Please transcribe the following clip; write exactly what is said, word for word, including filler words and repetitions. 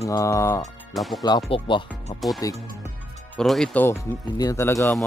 Uh, lapok-lapok ba, maputik. Pero ito, hindi na talaga.